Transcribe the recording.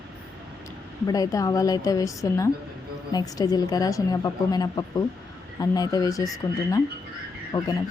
ఇప్పుడైతే ఆవాలు అయితే వేస్తున్నా. నెక్స్ట్ జీలకర్ర, శనగపప్పు, మినపప్పు అన్నీ అయితే వేసేసుకుంటున్నా. ఓకేనా?